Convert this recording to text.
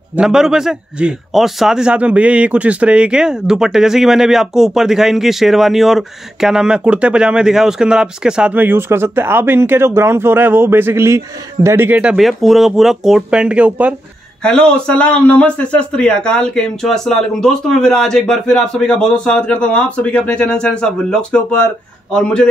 90 रुपए से जी। और साथ ही साथ में भैया ये कुछ इस तरह के दुपट्टे, जैसे कि मैंने अभी आपको ऊपर दिखाई इनकी शेरवानी और क्या नाम है कुर्ते पजामे दिखाए, उसके अंदर आप इसके साथ में यूज कर सकते हैं। अब इनके जो ग्राउंड फ्लोर है वो बेसिकली डेडिकेट है भैया पूरा का पूरा कोट पैंट के ऊपर। हेलो सलाम नमस्ते सत श्री अकाल केम छो अस्सलाम वालेकुम दोस्तों, मैं विराज एक बार फिर आप सभी का बहुत बहुत स्वागत करता हूं आप सभी के अपने channel sense of vlogs के ऊपर। और मुझे।